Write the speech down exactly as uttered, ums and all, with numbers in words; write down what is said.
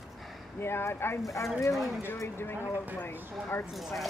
Yeah, I, I really enjoy doing all of my arts and science.